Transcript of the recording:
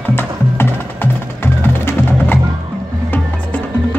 (no speech)